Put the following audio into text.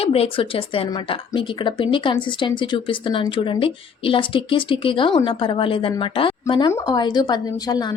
Breaks వచ్చేస్తాయి అనమాట. మీకు ఇక్కడ పిండి కన్సిస్టెన్సీ చూపిస్తున్నాను చూడండి. ఇలా స్టిక్కీ స్టిక్కీగా ఉన్న పర్వాలేదన్నమాట. మనం 5-10 నిమిషాలు.